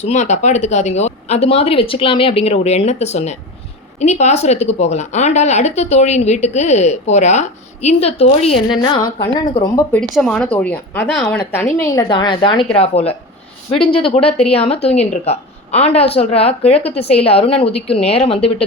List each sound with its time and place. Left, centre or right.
0.0 s a woman's voice: left
10.0 s a woman's voice: centre; by 18.5 s left